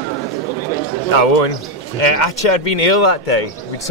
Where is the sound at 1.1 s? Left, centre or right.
Left.